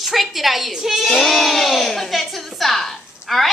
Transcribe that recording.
Trick did I use? 10. Put that to the side. All right.